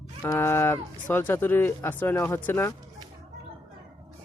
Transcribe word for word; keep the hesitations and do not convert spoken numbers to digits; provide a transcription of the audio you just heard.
ছল চাতুরির আশ্রয় নেওয়া হচ্ছে না।